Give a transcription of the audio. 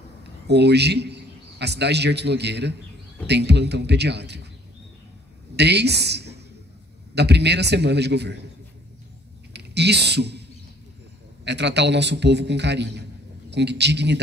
Hoje, a cidade de Artur Nogueira tem plantão pediátrico. Desde a primeira semana de governo. Isso é tratar o nosso povo com carinho, com dignidade.